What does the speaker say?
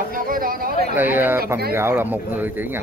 Đây phần gạo là một người chỉ nhận.